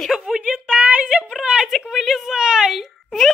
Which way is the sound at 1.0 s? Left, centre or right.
Right.